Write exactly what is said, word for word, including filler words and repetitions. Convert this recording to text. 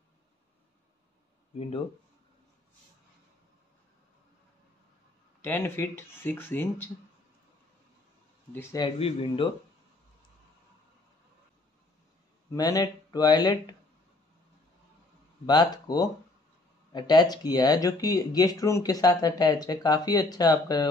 Window ten feet six inch, this side भी window. मैंने toilet bath को attach किया है जो कि गेस्ट रूम के साथ अटैच है। काफ़ी अच्छा आपका।